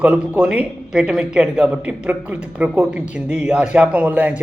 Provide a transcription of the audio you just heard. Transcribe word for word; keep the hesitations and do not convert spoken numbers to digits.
కలుపుకొని పీఠమెక్కాడు కాబట్టి ప్రకృతి ప్రకోపించింది. ఆ శాపం వల్ల ఆయన.